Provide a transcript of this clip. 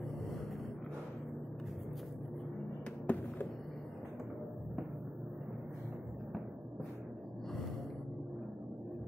(no speech)